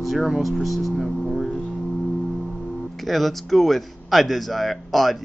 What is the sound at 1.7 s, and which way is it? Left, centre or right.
Music, centre.